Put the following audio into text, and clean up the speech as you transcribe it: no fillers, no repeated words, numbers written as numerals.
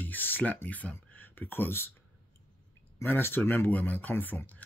Slap me, fam, because man has to remember where man come from.